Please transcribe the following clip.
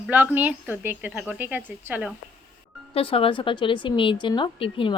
Blog নিয়ে, তো দেখতে থাকো, ঠিক আছে? চলো। তো সকাল সকাল চলেছি মেয়ের জন্য টিফিন।